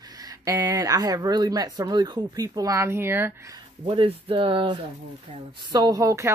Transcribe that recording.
And I have really met some really cool people on here. What is the Soho, California. Soho,